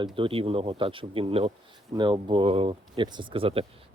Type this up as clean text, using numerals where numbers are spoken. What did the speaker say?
До рівного, так, щоб він не, як це сказати,